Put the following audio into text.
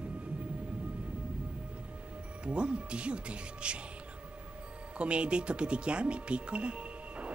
Buon Dio del cielo. Come hai detto che ti chiami, piccola?